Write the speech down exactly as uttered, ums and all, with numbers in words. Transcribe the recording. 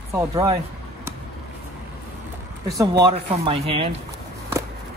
It's all dry. There's some water from my hand.